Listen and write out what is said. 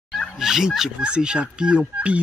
Gente, vocês já viram?